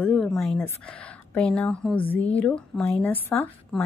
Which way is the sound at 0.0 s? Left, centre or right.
Centre.